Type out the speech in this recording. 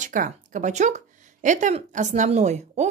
Кабачок – это основной овощ.